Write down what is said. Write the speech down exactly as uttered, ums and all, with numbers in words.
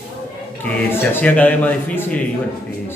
Que se hacía cada vez más difícil y bueno, eh,